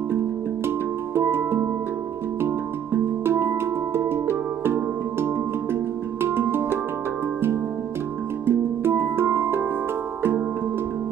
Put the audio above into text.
(no speech)